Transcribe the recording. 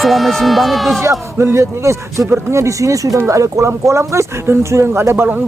So amazing banget guys ya. Dan lihat nih guys, sepertinya di sini sudah nggak ada kolam-kolam guys, dan sudah nggak ada balon.